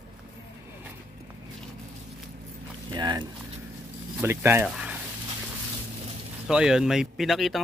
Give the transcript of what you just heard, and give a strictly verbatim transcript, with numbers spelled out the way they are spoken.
Yan. Balik tayo. So ayun, may pinakitang